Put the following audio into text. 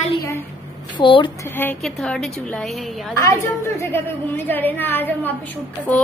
4th है कि 3 जुलाई है याद। आज हम जो जगह पे घूमने जा रहे हैं ना, आज हम वहाँ पे शूट कर।